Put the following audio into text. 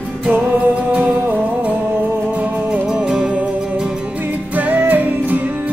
Oh, we praise you.